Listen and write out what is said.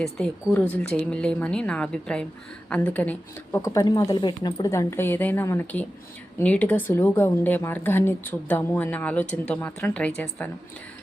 చేస్తే ఎక్కువ రోజులు చేయలేమని నా అభిప్రాయం. అందుకనే ఒక పని మొదలుపెట్టినప్పుడు దాంట్లో ఏదైనా మనకి నీట్గా సులువుగా ఉండే మార్గాన్ని చూద్దాము అన్న ఆలోచనతో మాత్రం ట్రై చేస్తాను.